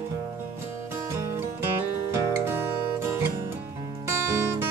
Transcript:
(no speech)